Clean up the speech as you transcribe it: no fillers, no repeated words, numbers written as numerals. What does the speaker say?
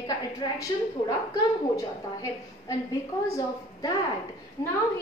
का अट्रैक्शन थोड़ा कम हो जाता है। And because of that now.